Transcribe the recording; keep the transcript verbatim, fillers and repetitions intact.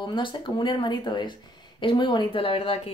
No sé, como un hermanito es. Es muy bonito, la verdad, que